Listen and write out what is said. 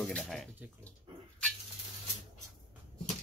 Gine hai.